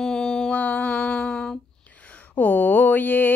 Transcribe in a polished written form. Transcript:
ओ ये।